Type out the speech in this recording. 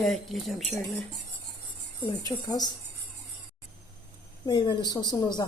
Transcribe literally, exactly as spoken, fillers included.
Ekleyeceğim şöyle. Hemen çok az. Meyveli sosumuz da.